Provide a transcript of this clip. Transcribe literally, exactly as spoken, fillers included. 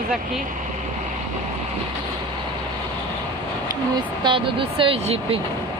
Aqui no estado do Sergipe.